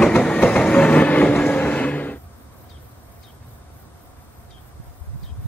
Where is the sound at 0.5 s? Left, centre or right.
Left.